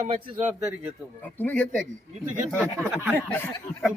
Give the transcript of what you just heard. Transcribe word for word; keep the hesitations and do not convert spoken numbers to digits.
कामाची जबाबदारी घेतो मग. तुम्ही घेतल्या की. मी तर घेतो.